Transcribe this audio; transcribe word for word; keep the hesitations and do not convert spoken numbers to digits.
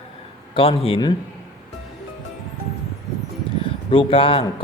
ก้อนหิน รูปร่าง